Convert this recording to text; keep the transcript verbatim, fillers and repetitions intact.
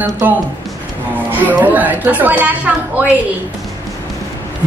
Ng tong. Oh, Yun. Wala, ito Tapos wala siyang oil.